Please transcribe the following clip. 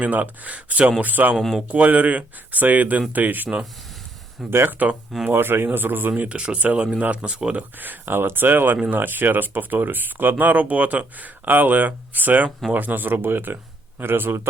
Ламінат в цьому ж самому кольорі, все ідентично. Дехто може і не зрозуміти, що це ламінат на сходах. Але це ламінат, ще раз повторюсь, складна робота, але все можна зробити. Результат.